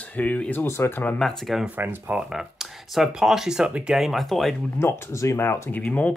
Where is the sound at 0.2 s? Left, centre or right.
Left.